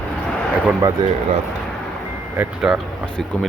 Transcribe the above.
এখন বাজে রাত 1টা, আছি কুমিল্লা।